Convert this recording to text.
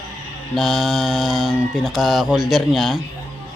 ng pinaka holder niya.